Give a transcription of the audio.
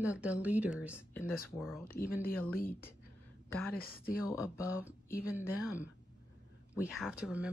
The leaders in this world, even the elite, God is still above even them. We have to remember.